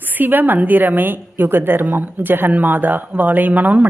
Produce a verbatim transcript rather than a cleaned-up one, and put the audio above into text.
சிவமந்திரமே யுகதர்மம். ஜெகன்மாதா வாலை மனோன்மணி.